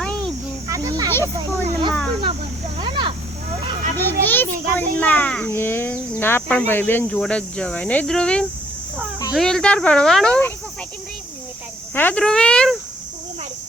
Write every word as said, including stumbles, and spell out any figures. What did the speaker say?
બીજી સ્કૂલમાં, બીજી સ્કૂલમાં. એ ના, પણ ભાઈ બેન જોડે જ જવાય નહીં ધ્રુવીલ? ધ્રુવીલ, તાર ભણવાનું? હે ધ્રુવીલ?